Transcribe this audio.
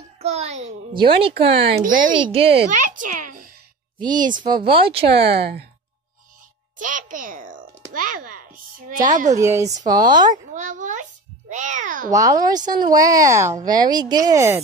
Unicorn. Unicorn. Very good. Vulture. V is for vulture. W. Walrus. W is for walrus. Whale. Walrus and whale. Very good.